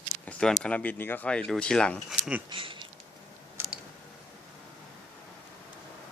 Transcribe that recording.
ส่วนคานาบิดนี้ก็ค่อยดูทีหลัง